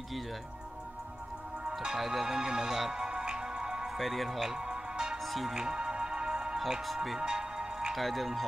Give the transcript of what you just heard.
की जाए तो क़ायद आज़म के मज़ार, Frere Hall, Sea View, Hawke's Bay, Quaid Azam.